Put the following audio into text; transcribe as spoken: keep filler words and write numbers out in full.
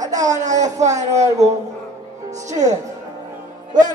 I don't want to find world boom. Straight. Well,